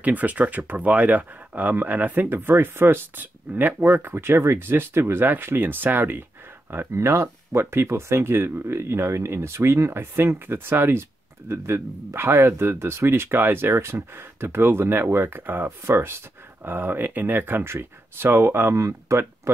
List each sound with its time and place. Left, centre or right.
0.0 s speech: right
7.0 s speech: right
15.8 s speech: right
16.6 s speech: right
18.8 s speech: right